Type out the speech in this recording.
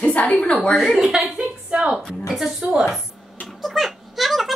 Is that even a word? I think so. It's a sauce.